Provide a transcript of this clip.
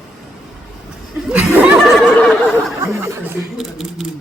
Tersebut.